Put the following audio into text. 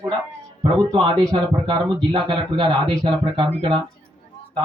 కూడా ప్రభుత్వ ఆదేశాల ప్రకారము, జిల్లా కలెక్టర్ గారి ఆదేశాల ప్రకారం ఇక్కడ.